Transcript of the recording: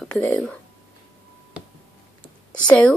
Blue. So,